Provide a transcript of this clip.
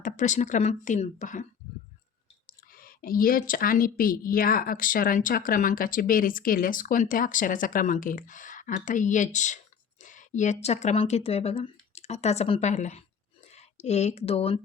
आता प्रश्न क्रमांक 3 पहा. एच आणि पी या अक्षरांच्या क्रमांकाची बेरीज केल्यास कोणत्या अक्षराचा क्रमांक येईल? आता एचचा क्रमांक किती आहे बघा. आताच आपण पाहिला आहे, 1, 2.